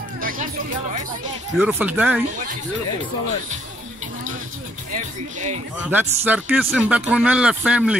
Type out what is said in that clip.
Beautiful day. That's Sarkis and Petronella family.